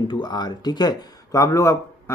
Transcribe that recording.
into R, ठीक है। तो आप लोग अब